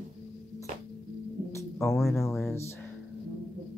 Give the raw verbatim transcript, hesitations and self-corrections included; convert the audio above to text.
All I know is.